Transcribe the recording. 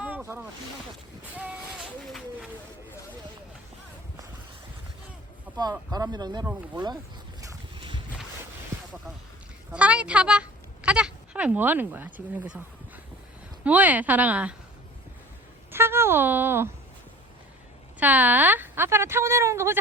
사랑아, 신난다. 아빠 가람이랑 내려오는 거 볼래? 아빠 가. 사랑이 타봐. 가자. 사랑이 뭐 하는 거야 지금 여기서? 뭐해 사랑아? 차가워. 자, 아빠랑 타고 내려오는 거 보자.